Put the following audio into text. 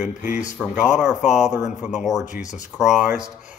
And peace from God our Father and from the Lord Jesus Christ.